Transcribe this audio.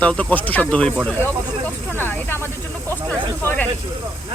তাহলে তো কষ্টসাধ্য হয়ে পড়ে। অবশ্যই কষ্ট না, এটা আমাদের জন্য কষ্ট না, শুধু হয়রানি।